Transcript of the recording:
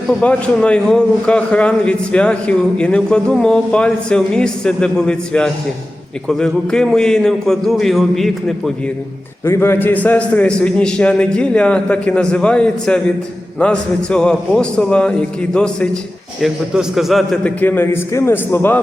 Побачу на його руках ран від цвяхів і не вкладу мого пальця в місце, де були цвяхи, і коли руки моєї не вкладу в його бік, не повірю. Дорогі браті і сестри, сьогоднішня неділя так і називається від назви цього апостола, який досить, як би то сказати, такими різкими словами.